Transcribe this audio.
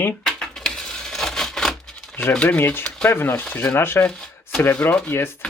Żeby mieć pewność, że nasze srebro jest